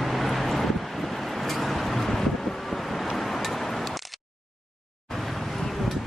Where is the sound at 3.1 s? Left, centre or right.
Centre.